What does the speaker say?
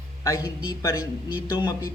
Ay hindi pa rin nito.